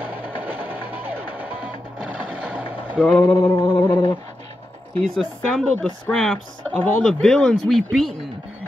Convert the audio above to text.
He's assembled the scraps of all the villains we've beaten.